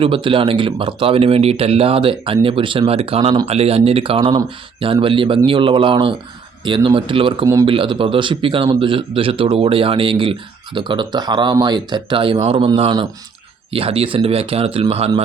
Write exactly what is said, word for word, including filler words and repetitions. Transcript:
രൂപത്തിലാണെങ്കിലും ഭർത്താവിന് വേണ്ടിയിട്ടല്ലാതെ അന്യപുരുഷന്മാർ കാണണം, അല്ലെങ്കിൽ അന്യർ കാണണം, ഞാൻ വലിയ ഭംഗിയുള്ളവളാണ് എന്ന് മറ്റുള്ളവർക്ക് മുമ്പിൽ അത് പ്രദർശിപ്പിക്കണമെന്ന ഉദ്ദേശത്തോടു കൂടെയാണ് എങ്കിൽ അത് കടുത്ത ഹറാമായി, തെറ്റായി മാറുമെന്നാണ് ഈ ഹദീസിന്റെ വ്യാഖ്യാനത്തിൽ മഹാന്മാർ.